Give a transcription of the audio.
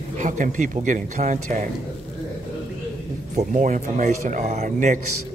How can people get in contact for more information or our next